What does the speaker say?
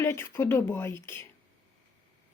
Вподобайки.